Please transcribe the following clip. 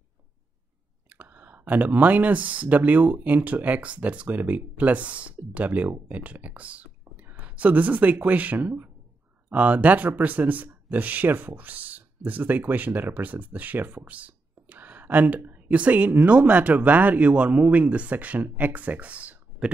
And minus W into X, that's going to be plus W into X. So this is the equation that represents the shear force. This is the equation that represents the shear force. And you see, no matter where you are moving this section XX,